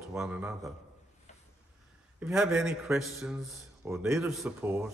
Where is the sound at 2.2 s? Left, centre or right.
Centre.